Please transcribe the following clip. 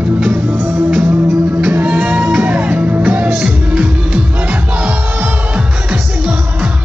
J'ouvre la porte de chez moi.